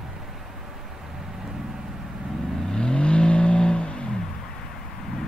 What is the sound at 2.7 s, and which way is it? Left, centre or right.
Vehicle, left.